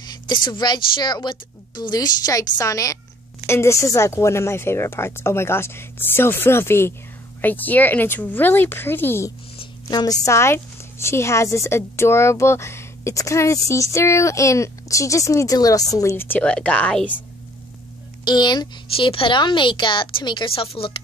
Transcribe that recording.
This red shirt with blue stripes on it. And this is like one of my favorite parts. Oh my gosh, it's so fluffy right here, and it's really pretty. And on the side, she has this adorable, it's kind of see-through, and she just needs a little sleeve to it, guys. And she put on makeup to make herself look